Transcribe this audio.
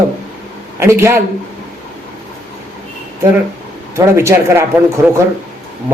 आणि घ्याल तर थोडा विचार करा, आपण खरोखर.